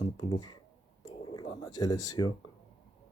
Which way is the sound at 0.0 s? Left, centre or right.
Centre.